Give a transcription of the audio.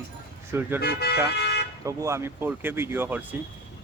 সূর্যের উঠটা, তবুও আমি 4K video করছি।